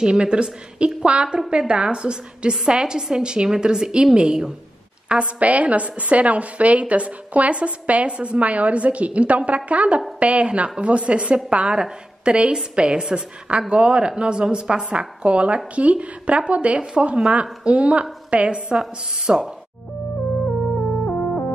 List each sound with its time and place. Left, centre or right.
0.0 s a woman's voice: right
18.8 s a woman's voice: centre